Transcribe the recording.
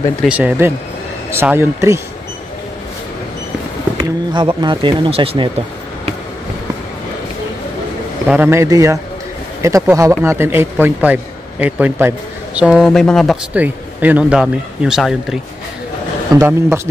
737. Scion 3. Yung hawak natin, anong size na ito? Para may idea, ito po hawak natin 8.5. 8.5. So may mga box to eh. Ayun, ang dami. Yung Scion 3. Ang daming box.